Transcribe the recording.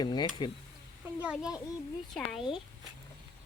ขึ้นเงยขึ้น มันอยู่ในอีบอยู่ไส